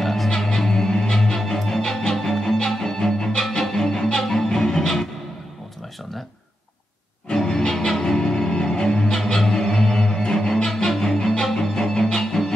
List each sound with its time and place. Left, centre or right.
0.0 s music: centre
7.3 s music: centre